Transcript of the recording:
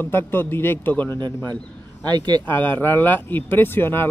Contacto directo con el animal. Hay que agarrarla y presionarla.